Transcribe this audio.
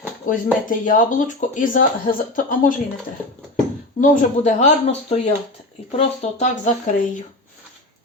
Візьмете яблучко і а може і не треба. Воно вже буде гарно стояти. І просто отак закрию.